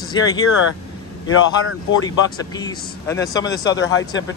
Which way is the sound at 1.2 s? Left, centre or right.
Left.